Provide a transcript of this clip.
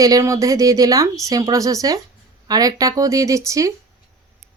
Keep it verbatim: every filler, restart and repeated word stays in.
তেলের মধ্যে দিয়ে দিলাম। সেম প্রসেসে আরেকটাকেও দিয়ে দিচ্ছি।